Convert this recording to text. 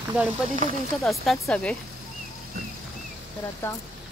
गणपतीच्या दिवसात असतात सगळे. तर आता.